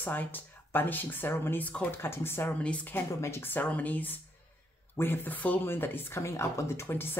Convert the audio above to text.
Banishing ceremonies, cord cutting ceremonies, candle magic ceremonies. We have the full moon that is coming up on the 27th.